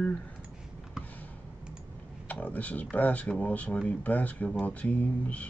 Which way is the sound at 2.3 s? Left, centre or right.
Left.